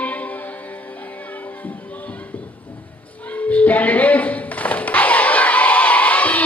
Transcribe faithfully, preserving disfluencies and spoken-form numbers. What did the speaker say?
Stand.